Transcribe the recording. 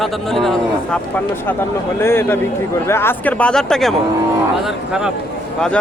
56-57 হলে এটা বিক্রি করবে। আজকের বাজারটা কেমন? বাজার খারাপ। বাজার।